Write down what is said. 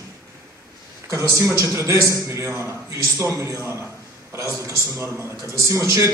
Kad vas ima 40 miliona ili 100 miliona, razlike su normalne. Kad vas ima 4